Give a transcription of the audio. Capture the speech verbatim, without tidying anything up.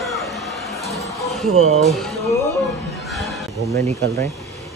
घूमने निकल रहे हैं।